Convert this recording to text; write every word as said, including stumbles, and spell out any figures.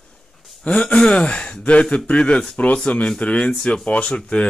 Dajte priti, prosim, intervencijo, pošljite.